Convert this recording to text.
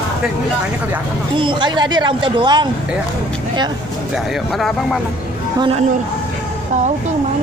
Mukanya kelihatan. Mukanya tadi rambutnya doang. Iya. Ya. Ya, ayo. Mana abang mana? Mana Nur? Tahu tuh mana?